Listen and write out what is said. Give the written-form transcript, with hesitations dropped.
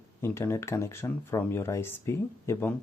Internet connection from your ISP এবং